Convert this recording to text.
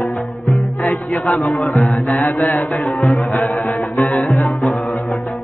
Ccix ameqqran a bab lburhan meqqer.